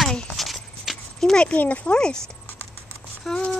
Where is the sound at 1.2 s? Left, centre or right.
Centre.